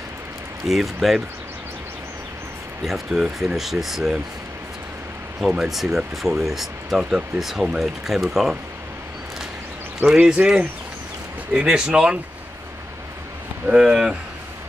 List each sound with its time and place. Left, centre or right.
0.7 s speech: centre
2.8 s speech: centre
5.5 s speech: centre
10.0 s a man's voice: centre
13.7 s a man's voice: centre